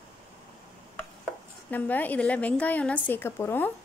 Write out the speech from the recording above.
நம்ம இதில் வெங்காயம்லாம் சேர்க்க போகிறோம்.